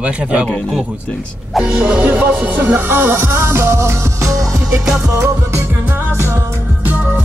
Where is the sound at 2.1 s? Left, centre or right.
Right.